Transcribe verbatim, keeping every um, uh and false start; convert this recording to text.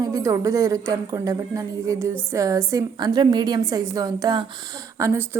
May be ದೊಡ್ಡದೇ ಇರುತ್ತೆ ಅಂದ್ಕೊಂಡೆ, but ನನಗೆ ಇದು ಸೇಮ್ ಅಂದರೆ ಮೀಡಿಯಮ್ ಸೈಜ್ದು ಅಂತ ಅನ್ನಿಸ್ತು.